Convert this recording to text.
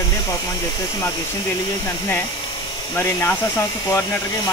పాపం అని చెప్పేసి మాకు విషయం తెలియజేసిన వెంటనే మరి నాసా సంస్థ కోఆర్డినేటర్కి.